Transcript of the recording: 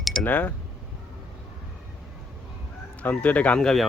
তাই না? এখন তুই একটা গান গাবি।